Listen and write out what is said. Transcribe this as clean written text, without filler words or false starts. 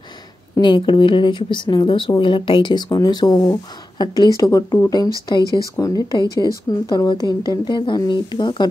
నేను ఇక్కడ వీడియోలో చూపిస్తున్నాను కదా. సో ఇలా టై చేసుకోండి. So at least ఒక 2 టైమ్స్ టై చేసుకోండి. టై చేసుకున్న తర్వాత ఏంటంటే దాన్ని నీట్గా కట్.